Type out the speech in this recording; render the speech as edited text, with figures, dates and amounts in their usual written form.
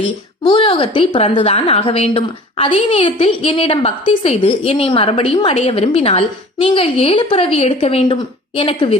பூலோகத்தில் பிறந்துதான் ஆக வேண்டும். அதே நேரத்தில் என்னிடம் பக்தி செய்து என்னை மறுபடியும் அடைய விரும்பினால் நீங்கள் 7 பிறவி எடுக்க வேண்டும். எனக்கு.